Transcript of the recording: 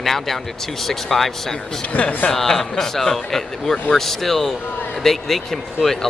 Now down to 2 6'5" centers. So we're still, they can put a